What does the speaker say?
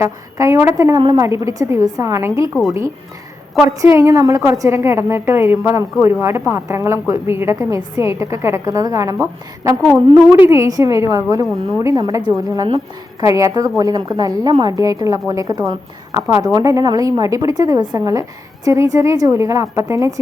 കൈയോടെ തന്നെ നമ്മൾ മടി പിടിച്ച ദിവസമാണെങ്കിൽ കൂടി കുറച്ച് കഴിഞ്ഞ് നമ്മൾ കുറച്ച് നേരം കിടന്നിട്ട് വരുമ്പോൾ നമുക്ക് ഒരുപാട് പാത്രങ്ങളും വീടൊക്കെ മെസ്സിയായിട്ടൊക്കെ കിടക്കുന്നത് കാണുമ്പോൾ നമുക്ക് ഒന്നുകൂടി ദേഷ്യം വരും. അതുപോലെ ഒന്നുകൂടി നമ്മുടെ ജോലികളൊന്നും കഴിയാത്തതുപോലെ നമുക്ക് നല്ല മടിയായിട്ടുള്ള പോലെയൊക്കെ തോന്നും. അപ്പോൾ അതുകൊണ്ട് തന്നെ നമ്മൾ ഈ മടി പിടിച്ച ദിവസങ്ങൾ ചെറിയ ചെറിയ ജോലികൾ അപ്പം തന്നെ.